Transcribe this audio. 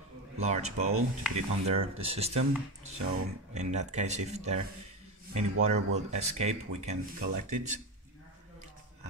Large bowl to put it under the system, so in that case if there any water will escape, we can collect it.